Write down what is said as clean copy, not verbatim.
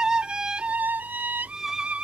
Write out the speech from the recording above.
(no speech)